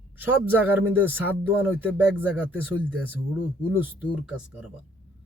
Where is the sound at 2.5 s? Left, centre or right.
Centre.